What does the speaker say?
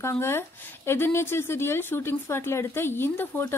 எதிர்நீச்சல் serial shooting ஸ்பாட்ல எடுத்த இந்த போட்டோ.